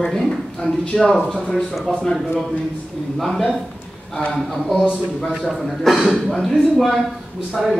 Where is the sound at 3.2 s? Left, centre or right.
Centre.